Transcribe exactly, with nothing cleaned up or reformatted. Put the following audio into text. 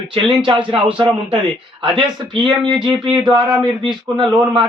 చెల్లించాల్సిన అవసరం ఉంటుంది. అదే పిఎంఈజీపీ ద్వారా మీరు తీసుకున్న లోన్.